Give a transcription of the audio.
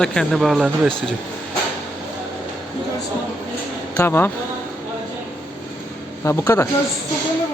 Kendi bağlarını besleyecek. Tamam. Ha, bu kadar.